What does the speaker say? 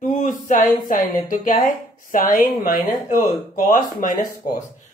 2 sin sin है, तो क्या है, sine minus cos minus cos.